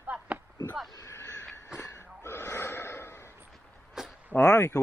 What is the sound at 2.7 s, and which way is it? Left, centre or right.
Gasp, left.